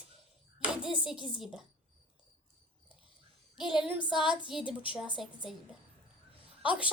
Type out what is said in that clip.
7-8 gibi. Gelelim saat 7.30'a 8'e gibi. Akşam.